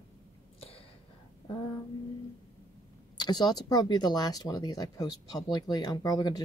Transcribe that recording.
So that's probably the last one of these I post publicly. I'm probably going to